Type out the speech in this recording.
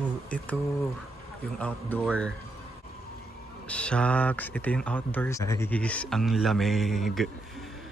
Ito, yung outdoor. Shucks, ito yung outdoor, guys. Ang lamig.